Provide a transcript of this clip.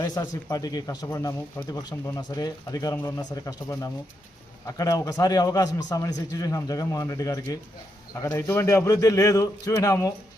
వైఎస్ఆర్సీపీ పార్టీకి కష్టపడినాము. ప్రతిపక్షంలో ఉన్నా సరే, అధికారంలో ఉన్నా సరే కష్టపడినాము. అక్కడ ఒకసారి అవకాశం ఇస్తామని చూసినాము జగన్మోహన్ రెడ్డి గారికి. అక్కడ ఎటువంటి అభివృద్ధి లేదు, చూసినాము.